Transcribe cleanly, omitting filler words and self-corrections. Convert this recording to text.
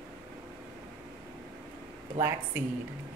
Black seed.